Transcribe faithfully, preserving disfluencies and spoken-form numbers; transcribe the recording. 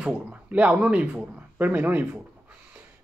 Forma. Leao non è in forma, per me non è in forma.